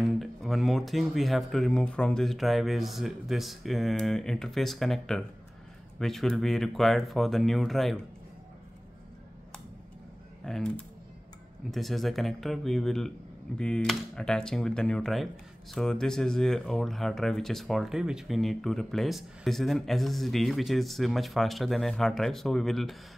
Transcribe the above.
And one more thing we have to remove from this drive is this interface connector, which will be required for the new drive. And this is the connector we will be attaching with the new drive. So this is the old hard drive which is faulty, which we need to replace. This is an SSD which is much faster than a hard drive, so we will